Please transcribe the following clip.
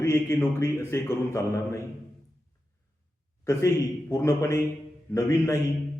एके नोकरी असे करून चालणार नाही. तसेही पूर्णपणे नवीन नाही.